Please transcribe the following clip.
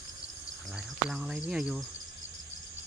อะไรครับรังอะไรเนี่ยอยู่